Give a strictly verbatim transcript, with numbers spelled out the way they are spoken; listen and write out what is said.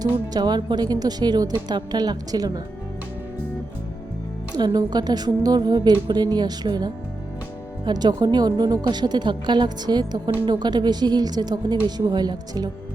দূর যাওয়ার পরে কিন্তু সেই রোদের তাপটা লাগছিল না। আর নৌকাটা সুন্দরভাবে বের করে নিয়ে আসলো এরা। আর যখনই অন্য নৌকার সাথে ধাক্কা লাগছে, তখনই নৌকাটা বেশি হিলছে, তখনই বেশি ভয় লাগছিল।